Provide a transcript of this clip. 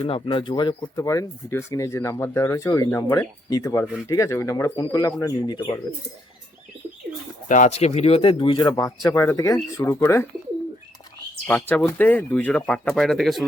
জন্য আপনারা যোগাযোগ করতে পারেন। ভিডিও স্ক্রিনে যে নাম্বার দেওয়া রয়েছে ওই নাম্বারে নিতে পারবেন, ঠিক আছে? ওই নাম্বারে ফোন করলে আপনারা নিয়ে নিতে পারবেন। তা আজকে ভিডিওতে দুই জোড়া বাচ্চা পায়রা থেকে শুরু করে, বাচ্চা বলতে দুই জোড়া পাট্টা পায়রা থেকে শুরু।